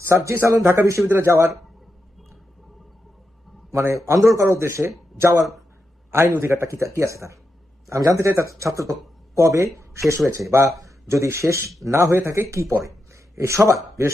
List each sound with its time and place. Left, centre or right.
0.0 s a man's voice: right
3.7 s a man's voice: right
7.9 s speech: right
11.1 s a man's voice: right
12.4 s a man's voice: right